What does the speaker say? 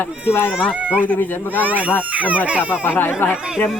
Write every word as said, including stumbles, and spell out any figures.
శివాయ నమః. భౌతి జన్మకాయ నమః. బ్రహ్మచాపహాయ నమః.